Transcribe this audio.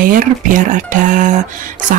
Air biar ada.